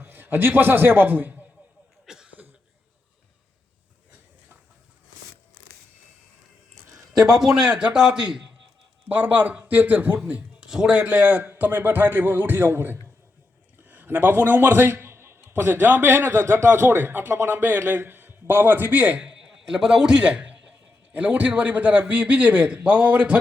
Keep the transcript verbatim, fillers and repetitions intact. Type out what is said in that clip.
હજી પાછા છે બાપુ. તે બાપુને જટા હતી બાર બાર તેર તેર ફૂટની, છોડે એટલે તમે બેઠા એટલે ઉઠી જવું પડે. અને બાપુને ઉંમર થઈ પછી જ્યાં બેહે ને તો જટા છોડે, આટલા માણા બે એટલે બાવાથી બે એટલે બધા ઉઠી જાય. એટલે ઉઠીને વળી બચારા બી બીજે બે, બાવા વળી.